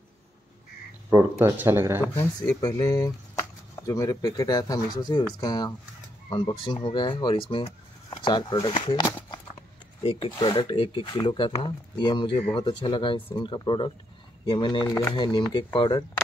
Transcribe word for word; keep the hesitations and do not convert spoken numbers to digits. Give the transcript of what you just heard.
Product तो अच्छा लग रहा है। तो फ्रेंड्स, ये पहले जो मेरे पैकेट आया था मीशो से, उसका अनबॉक्सिंग हो गया है और इसमें चार प्रोडक्ट थे। एक एक प्रोडक्ट एक एक किलो का था। ये मुझे बहुत अच्छा लगा इस इनका प्रोडक्ट। ये मैंने लिया है नीम केक पाउडर।